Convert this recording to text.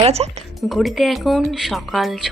যাক। ঘড়িতে এখন সকাল।